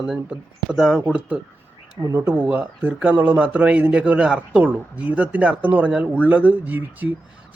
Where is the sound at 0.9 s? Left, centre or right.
Centre.